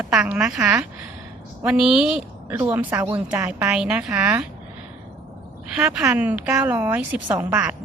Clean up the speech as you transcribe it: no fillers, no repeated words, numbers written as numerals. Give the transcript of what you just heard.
ตังค์นะคะ วันนี้รวมสาวเวิงจ่ายไปนะคะ 5,912 บาท